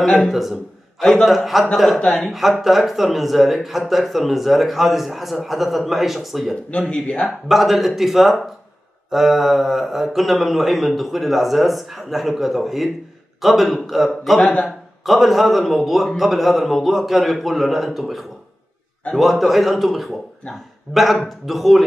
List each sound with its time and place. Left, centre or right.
0.0 s a man's voice: centre
6.5 s speech: centre
7.2 s speech: centre